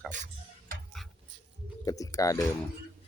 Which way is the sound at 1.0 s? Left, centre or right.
Centre.